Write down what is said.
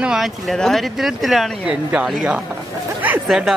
വാങ്ങിച്ചില്ല, ദാരിദ്ര്യത്തിലാണ്. എന്റെ ആളിയാ ചേട്ടാ.